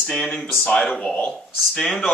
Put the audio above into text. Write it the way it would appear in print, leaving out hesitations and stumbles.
Standing beside a wall, stand